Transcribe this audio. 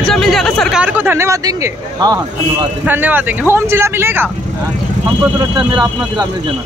मिल जाएगा, सरकार को धन्यवाद देंगे? हाँ, धन्यवाद। धन्यवाद देंगे। होम जिला मिलेगा? हमको तो लगता है मेरा अपना जिला मिल जाना।